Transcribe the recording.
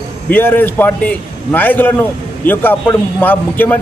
BRS party నాయకులను ఈ యొక్క అప్పటి మా ముఖ్యమంత్రి.